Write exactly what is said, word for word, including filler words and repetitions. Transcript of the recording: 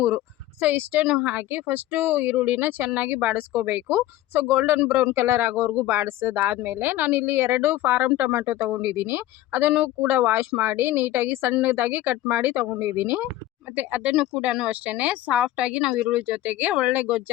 ಮೂರು. ಸೊ ಇಷ್ಟನ್ನು ಹಾಕಿ ಫಸ್ಟು ಈರುಳ್ಳಿನ ಚೆನ್ನಾಗಿ ಬಾಡಿಸ್ಕೋಬೇಕು. So golden brown colour ಆಗೋವರೆಗೂ ಬಾಡಿಸೋದಾದಮೇಲೆ ನಾನಿಲ್ಲಿ ಎರಡು ಫಾರಮ್ ಟೊಮೆಟೊ ತೊಗೊಂಡಿದ್ದೀನಿ. ಅದನ್ನು ಕೂಡ ವಾಶ್ ಮಾಡಿ ನೀಟಾಗಿ ಸಣ್ಣದಾಗಿ ಕಟ್ ಮಾಡಿ ತೊಗೊಂಡಿದ್ದೀನಿ. ಮತ್ತು ಅದನ್ನು ಕೂಡ ಅಷ್ಟೇ ಸಾಫ್ಟಾಗಿ ನಾವು ಈರುಳ್ಳಿ ಜೊತೆಗೆ ಒಳ್ಳೆ ಗೊಜ್ಜು.